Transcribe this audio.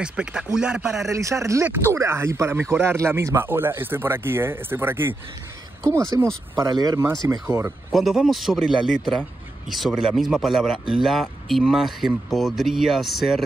Espectacular para realizar lectura y para mejorar la misma. Hola, estoy por aquí, estoy por aquí. ¿Cómo hacemos para leer más y mejor? Cuando vamos sobre la letra y sobre la misma palabra, la imagen podría ser